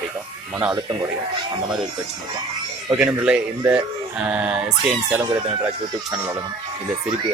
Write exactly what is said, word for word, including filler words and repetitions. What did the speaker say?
கிடைக்கும், மன அழுத்தம் குறையும். அந்த மாதிரி ஒரு பயிற்சி பண்ணலாம். ஓகே நண்பர்களே, இந்த SKN Salem Nataraj YouTube channel வழங்கும் இந்த சிரிப்பு.